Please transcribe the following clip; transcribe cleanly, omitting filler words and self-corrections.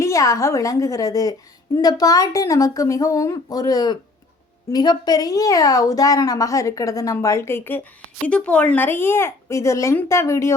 ஒளியாக விளங்குகிறது. இந்த பாட்டு நமக்கு மிகவும் ஒரு மிகப்பெரிய உதாரணமாக இருக்கிறது நம் வாழ்க்கைக்கு. இதுபோல் நிறைய இது லென்த்தாக வீடியோ.